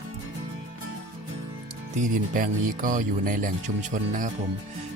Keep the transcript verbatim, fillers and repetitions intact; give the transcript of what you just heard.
ที่ดินแปลงนี้ก็อยู่ในแหล่งชุมชนนะครับผม